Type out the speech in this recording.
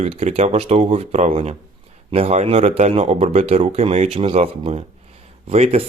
Відкриття поштового відправлення. Негайно ретельно обробити руки миючими засобами. Вийти з